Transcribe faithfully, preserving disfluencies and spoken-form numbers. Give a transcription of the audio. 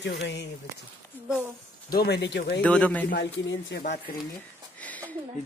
हो गए हैं ये बच्चे? दो दो महीने के हो गए। दो दो महीने। मालकिन इनसे बात करेंगे।